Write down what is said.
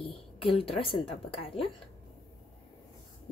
ግል ድረስ እንጠብቃለን።